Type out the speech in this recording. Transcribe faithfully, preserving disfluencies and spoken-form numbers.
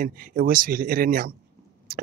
eWestville eRhenium.